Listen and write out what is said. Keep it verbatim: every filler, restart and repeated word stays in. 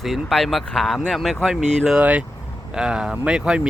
สินไปมะขามเนี่ยไม่ค่อยมีเลย ไม่ค่อยมี